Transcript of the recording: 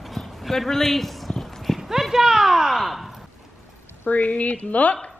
Good release. Good job. Breathe, look.